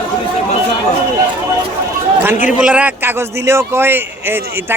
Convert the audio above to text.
খানকির পোলারা কাগজ দিলেও কয়।